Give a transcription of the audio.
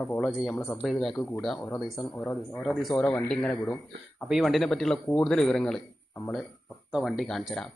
Follow ചെയ്യുക, നമ്മൾ sub ചെയ്ത് ബാക്ക് കൂടുക. ഓരോ ദിവസം ഓരോ ദിവസം ഓരോ ദിവസം ഓരോ വണ്ടി ഇങ്ങനെ വിടും. അപ്പോൾ ഈ വണ്ടിനെ പറ്റിയുള്ള കൂടുതൽ വിവരങ്ങൾ നമ്മൾ മൊത്തം വണ്ടി കാണിച്ചു തരാം.